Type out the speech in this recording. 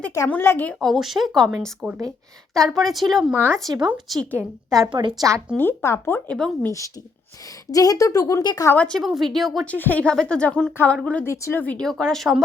কেমন লাগে অবশ্যই কমেন্টস করবে। তারপরে ছিল মাছ এবং চিকেন, তারপরে চাটনি, পাঁপড় এবং মিষ্টি। যেহেতু টুকুনকে খাওয়াচ্ছি এবং ভিডিও করছি, সেইভাবে তো যখন খাবারগুলো দিচ্ছিল ভিডিও করা সম্ভব।